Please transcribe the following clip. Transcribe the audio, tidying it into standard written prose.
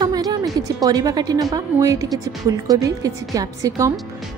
ସମୟରେ ଆମେ କିଛି ପରିବା କାଟି ନେବା। ମୁଁ ଏଇଠି କିଛି ଫୁଲକୋବି, କିଛି କ୍ୟାପ୍ସିକମ୍।